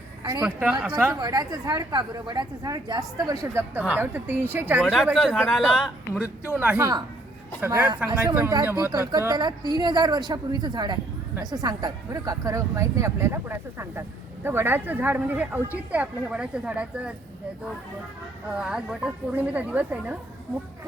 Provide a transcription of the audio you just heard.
आणि महत्त्वाचं स्पष्ट असा वडाचं झाड का बरं? वडाचं झाड जास्त वर्ष जगतं, मला वाटतं 300-400 वडाच्या वर्ष जगतं. झाडाला मृत्यू नाही. सगळ्यात सांगायचं असं म्हणतात म्हणजे की महत्वाचं कलकत्त्याला 3000 वर्षापूर्वीचं झाड आहे असं सांगतात बरं का, खरं माहित नाही आपल्याला, पण असं सांगतात. तर वडाचं झाड म्हणजे हे औचित्य आहे आपलं. हे वडाच्या झाडाचं जो आज वटपौर्णिमेचा दिवस आहे ना, मुख्य.